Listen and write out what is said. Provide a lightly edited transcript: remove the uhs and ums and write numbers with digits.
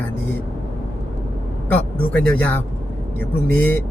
านนี้ ก็ดูกันยาวๆ เดี๋ยวพรุ่งนี้